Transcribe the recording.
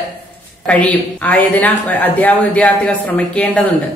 കഴിയും. ആയതിനാൽ അധ്യാപക വിദ്യാർത്ഥികൾ ശ്രമിക്കേണ്ടതുണ്ട്.